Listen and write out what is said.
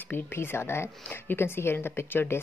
Speed भी ज़्यादा है। You can see here in the picture.